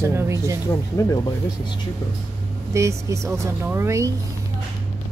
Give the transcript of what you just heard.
Norwegian. Maybe I'll buy this, it's cheaper. This is also Norway.